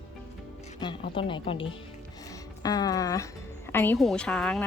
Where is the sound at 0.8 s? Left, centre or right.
Centre.